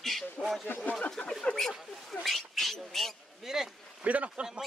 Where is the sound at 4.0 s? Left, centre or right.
Right.